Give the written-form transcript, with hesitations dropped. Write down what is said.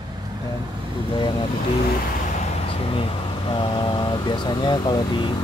Dan juga yang ada di sini. Biasanya kalau di